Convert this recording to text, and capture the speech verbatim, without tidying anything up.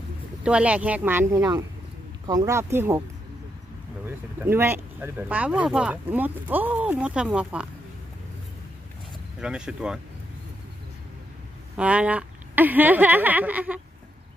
ตัวแรกแหกหมานพี่น้อง ของรอบที่หก Bah oui, c'est le หน่วย Elle est belle. ป้าบ่พอหมดโอ้หมดทั้งหมดพอ Je la mets chez toi, hein. Voilà.